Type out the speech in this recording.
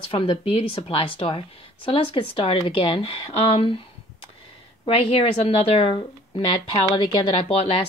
It's from the beauty supply store. So let's get started again. Right here is another matte palette again that I bought last.